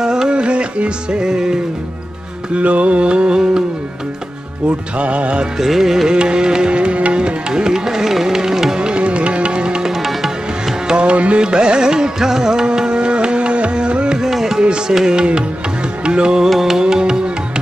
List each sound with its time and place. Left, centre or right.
0.0 s music: centre
2.5 s music: right
4.9 s music: right
5.6 s music: centre
6.1 s music: right
8.7 s music: right
9.9 s music: centre
10.9 s music: right; by 14.6 s centre
14.6 s music: right
16.4 s music: centre
16.8 s music: centre